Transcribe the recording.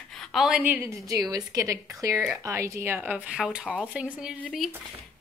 All I needed to do was get a clear idea of how tall things needed to be.